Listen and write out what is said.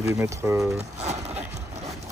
Les mettre.